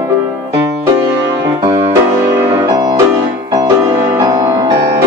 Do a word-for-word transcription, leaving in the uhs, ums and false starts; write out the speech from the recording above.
(no speech)